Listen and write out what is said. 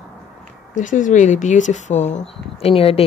This is really beautiful in your day.